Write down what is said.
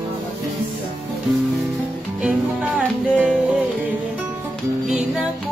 Engunande. Mina.